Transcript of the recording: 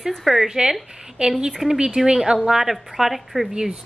Version, and he's going to be doing a lot of product reviews.